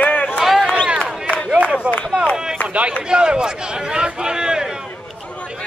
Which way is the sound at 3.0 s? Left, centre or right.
Right.